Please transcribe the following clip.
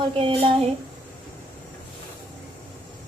केलेला आहे.